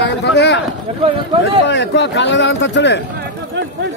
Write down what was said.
ఎక్కువ కాళ్ళ చూడు.